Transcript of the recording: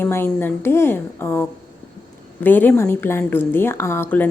ఏమైందంటే వేరే money plant ఉంది, ఆ ఆకులన్నీ.